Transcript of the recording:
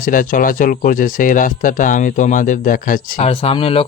চলাচল করছে, সেই রাস্তাটা আমি তোমাদের দেখাচ্ছি। আর সামনে লক্ষ্য।